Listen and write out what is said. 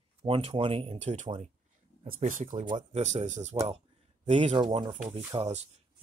120 and 220. That's basically what this is as well. These are wonderful because